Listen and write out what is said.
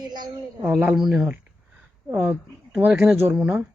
লালমনিরহাট। তোমার এখানে জন্ম না?